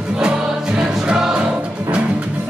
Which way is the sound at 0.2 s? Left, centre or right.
Centre.